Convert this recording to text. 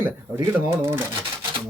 അവിടെ ഇരിക്കട്ടെ, നോക്കട്ടെ നോക്കട്ടെ.